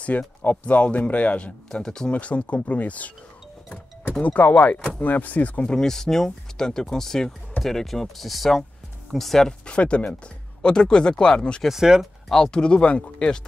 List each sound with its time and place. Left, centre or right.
0.4 s a man's voice: left
1.7 s speech: centre
2.1 s a man's voice: left
4.2 s speech: left
5.7 s speech: centre
12.0 s speech: centre
12.4 s a man's voice: centre